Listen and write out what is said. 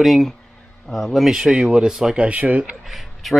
Let me show you what it's like. I show it's